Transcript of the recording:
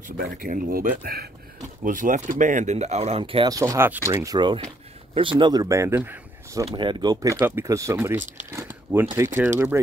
The back end a little bit. Was left abandoned out on Castle Hot Springs Road. There's another abandoned. Something I had to go pick up because somebody wouldn't take care of their brake.